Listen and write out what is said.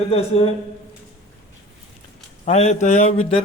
असे आहेत या विद्यार्थी.